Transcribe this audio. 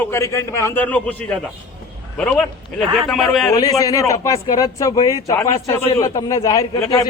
કરી કરીને અંદર નો ઘૂસી જતા, બરોબર? એટલે જે તમારું અહીંયા રજૂઆત પોલીસ એની કરો. તપાસ કરે જ છે ભાઈ, તપાસ ચાલુ જ છે બધું. થશે એટલે તમને જાહેર કરી એટલે કાંઈ. દેશે.